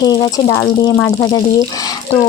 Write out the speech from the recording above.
খেয়ে গেছে ডাল দিয়ে, মাছ ভাজা দিয়ে। তো।